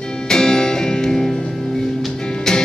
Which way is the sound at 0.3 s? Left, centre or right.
Centre.